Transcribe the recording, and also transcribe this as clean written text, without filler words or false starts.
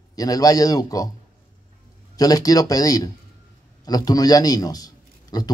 Y en el Valle de Uco, yo les quiero pedir a los tunuyaninos, los